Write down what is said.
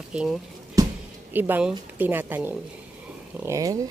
Aking ibang tinatanim. Ayan.